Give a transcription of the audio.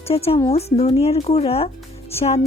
চা চামচ ধনিয়ার গুঁড়া, স্বাদ।